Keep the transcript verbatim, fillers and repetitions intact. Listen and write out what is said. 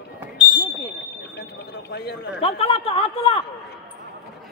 ये के है? चल चला, हाथ चला।